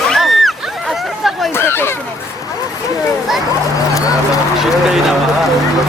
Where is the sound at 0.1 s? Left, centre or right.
Centre.